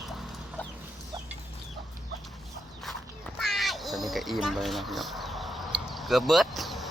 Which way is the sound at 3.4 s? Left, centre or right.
Centre.